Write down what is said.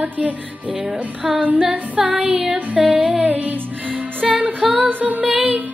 There upon the fireplace. Santa Claus will make.